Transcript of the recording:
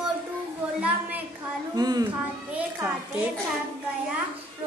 मोटू बोला मैं खा लूं, खाते खाते थक गया।